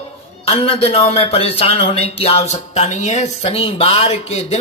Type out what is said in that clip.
अन्य दिनों में परेशान होने की आवश्यकता नहीं है। शनिवार के दिन।